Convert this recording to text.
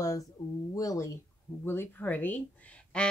Was really, really pretty. And